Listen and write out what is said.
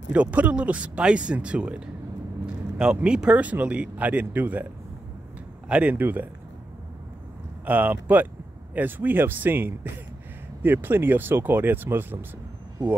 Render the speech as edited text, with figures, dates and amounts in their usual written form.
You know, put a little spice into it. Now, me personally, I didn't do that. I didn't do that. But as we have seen, there are plenty of so-called ex-Muslims who